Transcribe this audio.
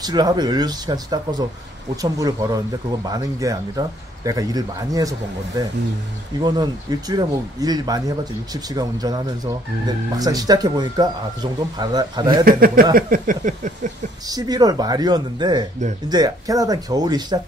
를 하루에 16시간씩 닦아서 5,000불을 벌었는데 그건 많은 게 아니라 내가 일을 많이 해서 번 건데 이거는 일주일에 뭐 일 많이 해봤자 60시간 운전하면서 근데 막상 시작해 보니까 아, 그 정도는 받아야 되는구나. 11월 말이었는데 이제 캐나다 겨울이 시작.